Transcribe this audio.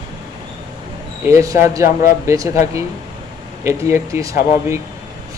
এর সাহায্যে আমরা বেঁচে থাকি। এটি একটি স্বাভাবিক।